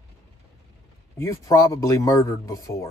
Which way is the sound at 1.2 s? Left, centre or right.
Centre.